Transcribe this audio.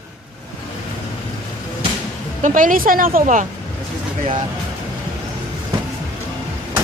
Kung pailisan ako ba? Kaya.